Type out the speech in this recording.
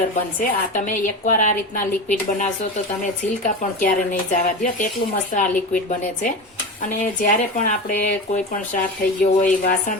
બનશે. આ તમે એકવાર આ રીતના લિક્વિડ બનાવશો તો તમે છિલકા પણ ક્યારે નહીં જવા દો, તેટલું મસ્ત આ લિક્વિડ બને છે. અને જ્યારે પણ આપણે કોઈ પણ શાક થઈ ગયો હોય, વાસણ.